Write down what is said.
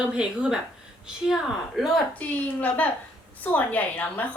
ริ่มเพลงก็คือแบบ เชี่ยเลิศ จริงแล้วแบบส่วนใหญ่นะไม่